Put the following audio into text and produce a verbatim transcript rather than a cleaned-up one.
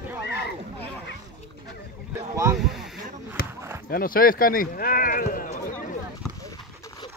Ya no sé, Cani.